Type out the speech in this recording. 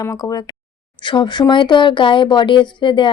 জামা কাপড় একটা সব সময় তো আর গায়ে বডি স্প্রে দেওয়া।